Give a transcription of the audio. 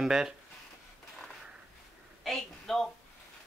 In bed. Hey, no.